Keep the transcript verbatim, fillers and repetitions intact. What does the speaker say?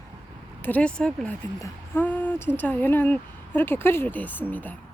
드레스업 라벤더. 아, 진짜 얘는 이렇게 거리로 되어 있습니다.